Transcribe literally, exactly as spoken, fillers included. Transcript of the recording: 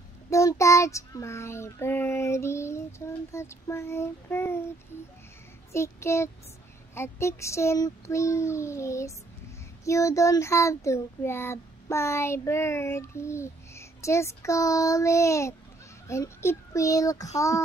Don't touch my birdie, don't touch my birdie. Secrets, addiction, please. You don't have to grab my birdie. Just call it and it will call.